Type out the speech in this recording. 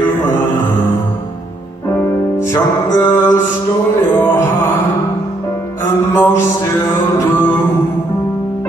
Around. Some girls stole your heart, and most still do.